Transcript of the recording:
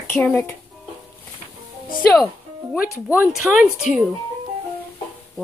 Kamek. So, what's 1 times 2?